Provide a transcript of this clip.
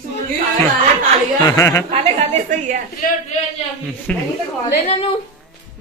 खा ले, खा ले, सही है। ले नन्नू।